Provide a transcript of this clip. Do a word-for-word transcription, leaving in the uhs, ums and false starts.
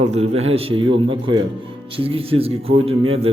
Kaldırır ve her şeyi yoluna koyar. Çizgi çizgi koyduğum yerlere.